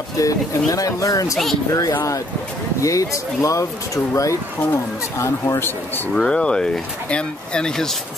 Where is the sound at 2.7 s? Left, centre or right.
Left.